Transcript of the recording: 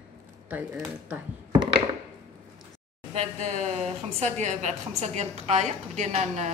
الطهي. بعد 5 ديال الدقائق بدينا.